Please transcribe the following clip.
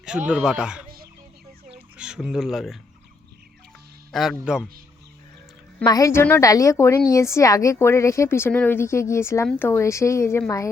সুন্দর বাটা, সুন্দর লাগে একদম। মাহের জন্য ডালিয়া করে নিয়েছি, আগে করে রেখে পিছনের ওইদিকে গিয়েছিলাম, তো এসেই এই যে মাহের।